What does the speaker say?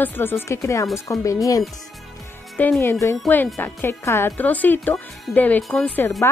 Los trozos que creamos convenientes, teniendo en cuenta que cada trocito debe conservar.